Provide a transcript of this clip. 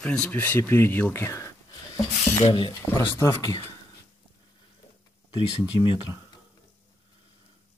В принципе, все переделки. Далее проставки 3 сантиметра.